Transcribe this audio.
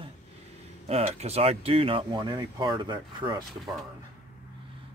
Because I do not want any part of that crust to burn.